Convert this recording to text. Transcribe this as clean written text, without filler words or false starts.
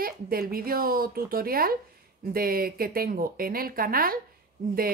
Del vídeo tutorial que tengo en el canal de